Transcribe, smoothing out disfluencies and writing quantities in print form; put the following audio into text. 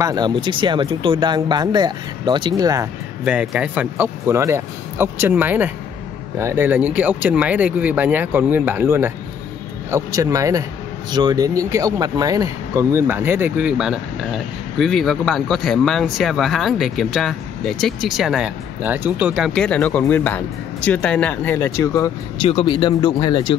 Bạn ở một chiếc xe mà chúng tôi đang bán đây ạ, đó chính là về cái phần ốc của nó đây ạ, ốc chân máy này. Đấy, đây là những cái ốc chân máy đây quý vị bạn nhé, còn nguyên bản luôn này. Ốc chân máy này, rồi đến những cái ốc mặt máy này, còn nguyên bản hết đây quý vị bạn ạ. Đấy, quý vị và các bạn có thể mang xe vào hãng để kiểm tra, để check chiếc xe này ạ. Đấy, chúng tôi cam kết là nó còn nguyên bản, chưa tai nạn hay là chưa có bị đâm đụng hay là chưa.